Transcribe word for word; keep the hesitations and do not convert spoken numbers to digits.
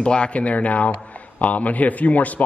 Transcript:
Black in there now. Um, I'm gonna hit a few more spots.